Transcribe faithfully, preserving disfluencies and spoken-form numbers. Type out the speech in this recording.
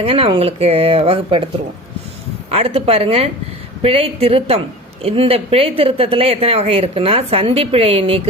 நான் உங்களுக்கு வகுப்பு எடுத்துருவோம். அடுத்து பாருங்க, பிழை திருத்தம். இந்த பிழை திருத்தத்தில் எத்தனை வகை இருக்குன்னா, சந்தி பிழையை நீக்கு.